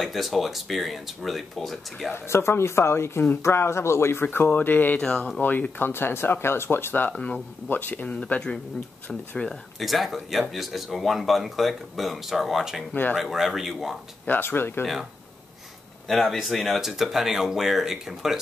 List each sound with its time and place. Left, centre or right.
0.0 s speech: centre
2.1 s speech: left
4.5 s speech: left
4.9 s speech: centre
5.4 s speech: left
8.1 s speech: centre
9.5 s speech: centre
14.2 s speech: left
16.1 s speech: centre